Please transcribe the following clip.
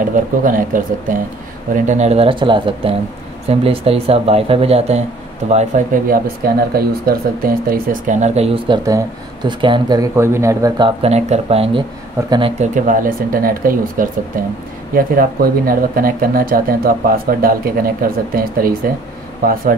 Network को connect कर सकते हैं और इंटरनेट वगैरह चला सकते हैं। सिंपली इस तरीके से आप वाईफाई पे जाते हैं तो वाईफाई पे भी आप स्कैनर का यूज़ कर सकते हैं। इस तरीके से स्कैनर का यूज़ करते हैं तो स्कैन करके कोई भी नेटवर्क आप कनेक्ट कर पाएंगे और कनेक्ट करके वायरलेस इंटरनेट का यूज़ कर सकते हैं। या फिर आप कोई भी नेटवर्क कनेक्ट करना चाहते हैं तो आप पासवर्ड डाल के कनेक्ट कर सकते हैं। इस तरीके से पासवर्ड।